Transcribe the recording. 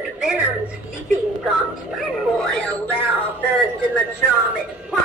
Venom sleeping got. Boil thou first in the charmed.